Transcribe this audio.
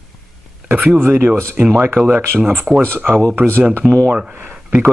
A few videos in my collection. Of course, I will present more because